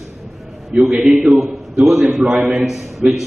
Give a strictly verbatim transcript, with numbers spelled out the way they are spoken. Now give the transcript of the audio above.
You get into those employments which.